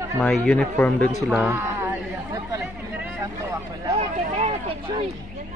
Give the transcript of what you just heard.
May uniform din sila.